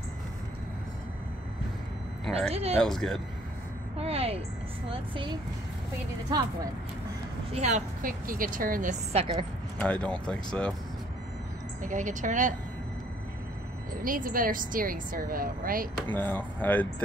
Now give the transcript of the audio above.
All right, that was good. All right, so let's see if we can do the top one. See how quick you could turn this sucker. I don't think so. Think I could turn it? It needs a better steering servo, right? No, I